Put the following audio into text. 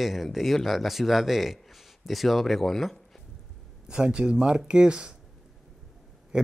La ciudad de Ciudad Obregón, ¿no? Sánchez Márquez.